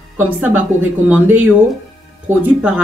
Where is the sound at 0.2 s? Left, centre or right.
Centre.